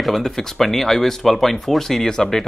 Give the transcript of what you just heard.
வந்து ஃபிக்ஸ் பண்ணி iOS 12.4 series update.